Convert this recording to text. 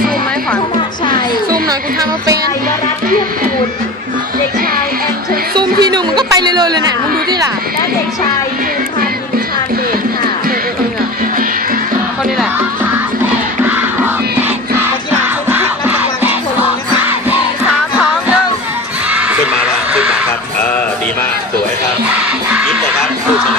ซูมไหมขวัญ ชนะชัย ซูมหน่อยกูทำมาเป็น ชัยวรัตน์เที่ยงคุณเด็กชายแอนโทนี ซูมทีหนึ่งมันก็ไปเลยเลยเลยเนี่ยมึงดูที่ล่ะ และเด็กชายภูมิพันธ์ชาญเดชค่ะ เออเออเออเนี่ยคนนี้แหละ นักกีฬาขึ้นแท่นรับรางวัลทุกคนเลยนะคะ 3 2 1 ขึ้นมาครับขึ้นมาครับ เออ ดีมาก สวยครับ ยิ้มเลยครับผู้ชนะ